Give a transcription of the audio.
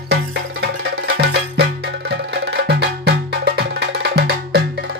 (no speech)